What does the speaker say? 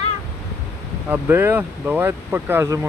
А де? Давай покажемо.